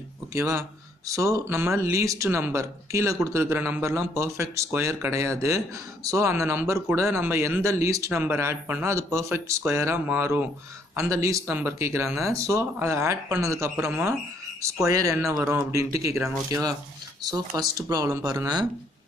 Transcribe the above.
ஓகேவா? ஸோ நம்ம least number கீழே கொடுத்துருக்கிற நம்பர்லாம் பர்ஃபெக்ட் ஸ்கொயர் கிடையாது. ஸோ அந்த நம்பர் கூட நம்ம எந்த least number add பண்ணால் அது பர்ஃபெக்ட் ஸ்கொயராக மாறும், அந்த லீஸ்ட் நம்பர் கேட்குறாங்க. ஸோ அதை ஆட் பண்ணதுக்கப்புறமா ஸ்கொயர் என்ன வரும் அப்படின்ட்டு கேட்குறாங்க. ஓகேவா? So first problem பாருங்கள்.